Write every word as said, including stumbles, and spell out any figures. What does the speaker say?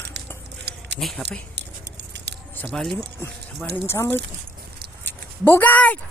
Ni, apay. Sabali mo. Sabalin samel. Bugart!